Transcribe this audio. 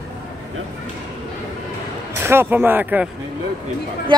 Ja? Grappenmaker. Nee, leuk inpakken. Ja.